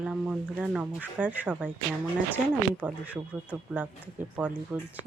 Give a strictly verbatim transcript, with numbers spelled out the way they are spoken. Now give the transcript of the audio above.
বন্ধুরা, নমস্কার। সবাই কেমন আছেন? আমি পলি সুব্রত ব্লগ থেকে পলি বলছি।